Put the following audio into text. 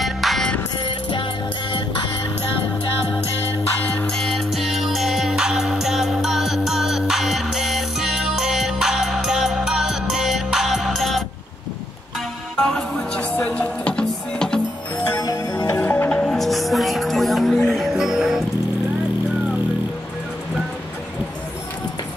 But you said you didn't see it. You said you didn't need it.